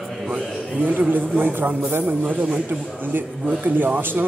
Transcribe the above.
We went to live with my grandmother. My mother went to work in the arsenal.